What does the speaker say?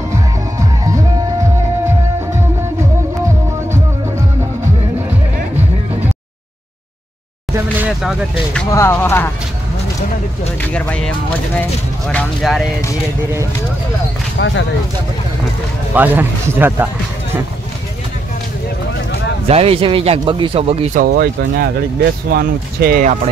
Family में स्वागत है। वाह वाह। तो जिगर भाई है मौज में और हम जा रहे हैं धीरे धीरे। પાછા નથી જતા. જાવી છે ક્યાંક બગીચો બગીચો હોય તો ત્યાં ઘડીક બેસવાનું જ છે આપણે.